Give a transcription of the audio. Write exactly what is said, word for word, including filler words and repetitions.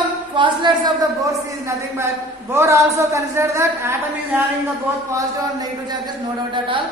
Postulates of the Bohr is nothing but Bohr also considered that atom is having the both positive and negative charges, no doubt at all.